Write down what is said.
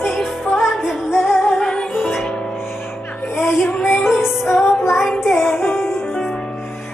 Me fall in love. Yeah, you make me so blinded.